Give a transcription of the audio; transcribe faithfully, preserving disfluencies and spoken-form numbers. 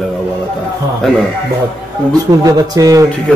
लगा हुआ था, हाँ, है ना? बहुत स्कूल के बच्चे। ठीक है।